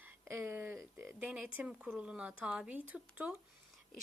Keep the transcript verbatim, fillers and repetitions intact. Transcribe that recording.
E, denetim kuruluna tabi tuttu.